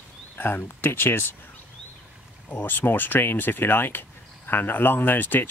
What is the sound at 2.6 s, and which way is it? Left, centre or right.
Speech, left.